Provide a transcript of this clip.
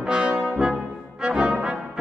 (no speech)